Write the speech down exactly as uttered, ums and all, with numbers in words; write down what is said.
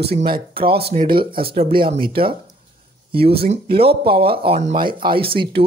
Using my cross needle S W R meter, using low power on my I C two.